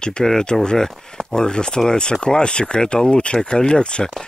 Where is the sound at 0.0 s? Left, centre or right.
Centre.